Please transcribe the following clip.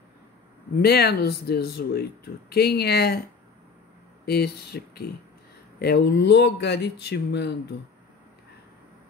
Menos 18. Quem é este aqui? É o logaritmando.